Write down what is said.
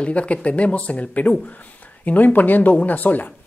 Realidad que tenemos en el Perú y no imponiendo una sola.